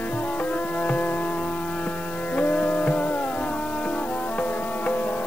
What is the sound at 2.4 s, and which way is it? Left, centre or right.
Music, left.